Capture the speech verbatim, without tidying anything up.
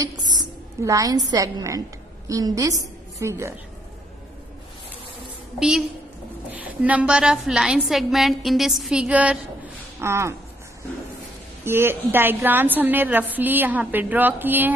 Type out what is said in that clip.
Six line segment in this figure. B number of line segment in this figure. Uh, ये diagrams हमने रफली यहाँ पे draw किए हैं।